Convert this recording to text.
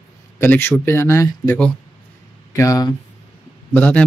कल एक शूट पे जाना है, देखो क्या बताते हैं।